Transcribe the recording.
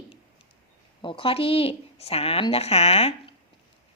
หัวข้อที่ 3 นะคะ